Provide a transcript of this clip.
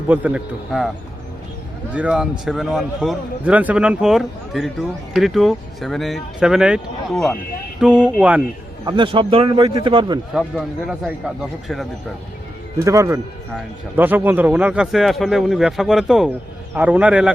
বলতেন একটু। হ্যাঁ, 01714। 01714। 32। 32। 78। 78। 21। 21। আপনি সব ধরনের বই দিতে পারবেন? সব ধরনের, যেটা চাই দর্শক সেটা দিতে পারবো। দিতে পারবেন? হ্যাঁ, ইনশাল্লাহ। দর্শক বন্ধুরা, ওনার কাছে আসলে উনি ব্যবসা করে তো, আর ওনার এলাকা।